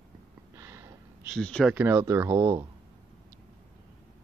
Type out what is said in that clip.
She's checking out their hole.